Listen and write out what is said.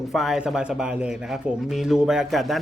ไฟล์สบายๆเลยนะครับผมมีรูบรรยากาศด้าน